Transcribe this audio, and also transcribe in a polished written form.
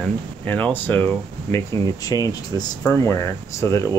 and also making a change to this firmware so that it will